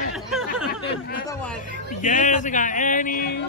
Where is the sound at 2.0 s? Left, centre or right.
Left.